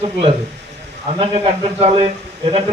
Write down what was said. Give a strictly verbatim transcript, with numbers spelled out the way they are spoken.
లేదు, అందంగా కనిపించాలి, లేదంటే.